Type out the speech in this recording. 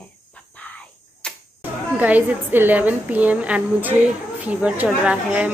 Bye. Guys, it's 11 PM and मुझे fever चढ़ रहा है।